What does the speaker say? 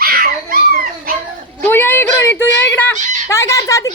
तू ये इकडून, तू ये इकडं. काय कर जाती?